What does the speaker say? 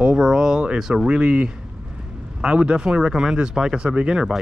Overall, it's a really, I would definitely recommend this bike as a beginner bike.